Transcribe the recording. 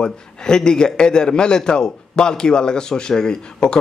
Xidiga Eder Militao baalkii baa laga soo sheegay oo.